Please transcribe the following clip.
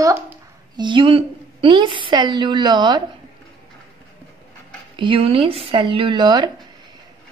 Unicellular.